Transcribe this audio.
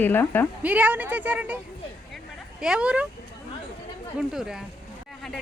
మీరు ఏ ఊరు నుంచి వచ్చారండి? ఏ ఊరు? గుంటూరా?